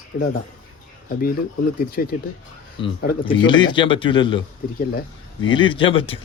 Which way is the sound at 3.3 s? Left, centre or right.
Centre.